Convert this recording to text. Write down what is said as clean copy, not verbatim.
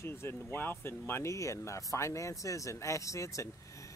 And wealth and money and finances and assets and